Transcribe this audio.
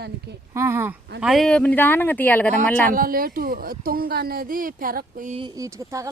ఆహా. అది నిదానంగా తీయాలి కదా మళ్ళీ. చాలా లేటు. తుంగ అనేది వీటికి.